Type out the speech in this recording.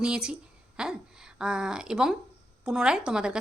নিয়েছি, হ্যাঁ, এবং পুনরায় তোমাদের কাছে।